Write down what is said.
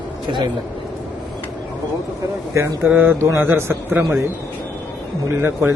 त्या साईडला. त्यानंतर 2017मध्ये मुलीला कॉलेज.